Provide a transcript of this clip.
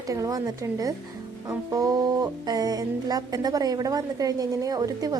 മാറ്റങ്ങൾ വന്നിട്ടുണ്ട്. അപ്പോൾ എന്താ പറയുക, ഇവിടെ വന്നു കഴിഞ്ഞ് കഴിഞ്ഞാൽ ഒരു ദിവസം.